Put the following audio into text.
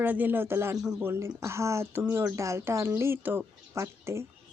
রাদিয়াল্লাহু তাআলা আনহু বললেন, আহা, তুমি ওর ডালটা আনলেই তো পারতে।